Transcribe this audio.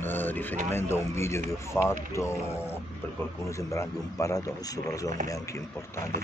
Riferimento a un video che ho fatto, per qualcuno sembra anche un paradosso, però secondo me è anche importante.